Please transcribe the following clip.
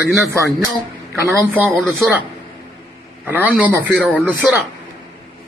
Guinée fa ɲɔn kana fan on le saura. Kana no ma fera, on le saura.